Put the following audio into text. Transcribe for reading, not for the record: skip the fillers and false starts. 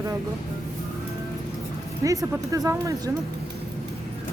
Herhalde o. Neyse, patates almayız canım.